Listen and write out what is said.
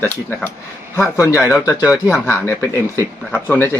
จะชิดนะครับถ้าส่วนใหญ่เราจะเจอที่ห่างๆเนี่ยเป็น M10 นะครับช่วงนี้จะ